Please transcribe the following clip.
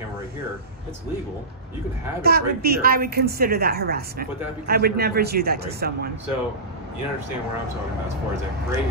Camera right here, it's legal. You can have it right here. I would consider that harassment. But that I would never do that to someone. So you understand where I'm talking about as far as that gray